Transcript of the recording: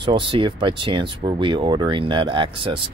So I'll see if by chance we're reordering that access